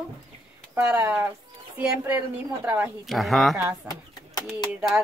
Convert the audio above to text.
Para siempre el mismo trabajito en la casa y dar.